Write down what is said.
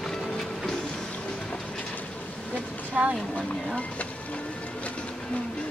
Good Italian one, you know.